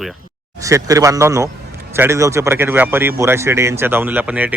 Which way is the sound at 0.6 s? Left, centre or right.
Centre.